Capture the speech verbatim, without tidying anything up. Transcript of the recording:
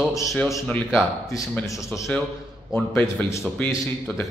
σέο συνολικά. Τι σημαίνει σωστό σέο; On-page βελτιστοποίηση, το